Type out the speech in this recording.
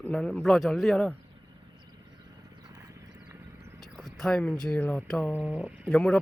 Nplog cov liaj na. Ces kuv thaij me ntsis los rau, yuav mus rau.